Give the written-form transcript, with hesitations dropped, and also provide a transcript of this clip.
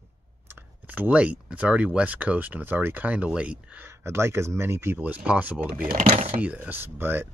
It's late. It's already West Coast and it's already kind of late. I'd like as many people as possible to be able to see this, but.